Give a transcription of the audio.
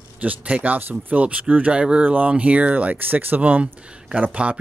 Just take off some Phillips screwdriver along here, like 6 of them. Got to pop